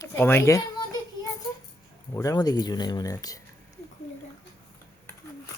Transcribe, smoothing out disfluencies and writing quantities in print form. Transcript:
কমেন্টে। এটার মধ্যে কি আছে? ওটার মধ্যে কিছু নেই মনে হচ্ছে। খুলে দেখো।